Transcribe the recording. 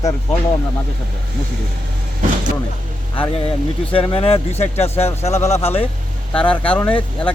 তার ফলটাও আমরা মাদ্রাসার মসজিদের কারণে। আর মিটু চেয়ারম্যানে দুই চারটা সেলাবেলা ফালে তারার কারণে এলাকা।